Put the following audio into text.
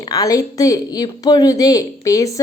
அழைத்து இப்பொழுதே பேச.